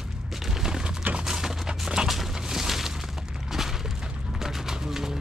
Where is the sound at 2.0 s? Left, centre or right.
Centre.